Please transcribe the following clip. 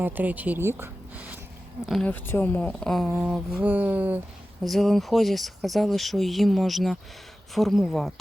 Третій рік в цьому в зеленхозі сказали, що її можна формувати.